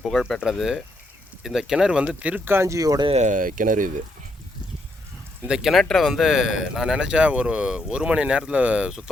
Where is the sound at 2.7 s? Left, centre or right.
Right.